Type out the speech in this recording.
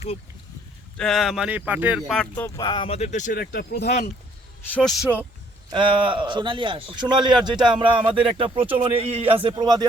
খুব মানে পাট তো আমাদের দেশের একটা প্রধান শস্য, সোনালি আঁশ। সোনালি আঁশ, যেটা আমরা আমাদের একটা প্রচলনে আছে, প্রবাদে।